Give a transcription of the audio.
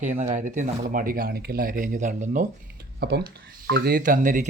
ചെയ്യുന്ന കാര്യത്തിൽ നമ്മൾ മടി കാണിക്കില്ല, അരേഞ്ഞ് തള്ളുന്നു. അപ്പം എഴുതി തന്നിരിക്കുന്ന.